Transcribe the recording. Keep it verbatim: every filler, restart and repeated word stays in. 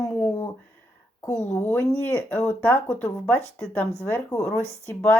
Кулоні, отак, от, ви бачите, там зверху розстібає.